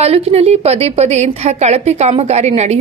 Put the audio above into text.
ತಾಲೂಕಿನಲ್ಲಿ ಪದೇ ಪದೇ ಇಂತಹ ಕಳಪೆ ಕಾಮಗಾರಿ ನಡೆಯುತ್ತಿದೆ.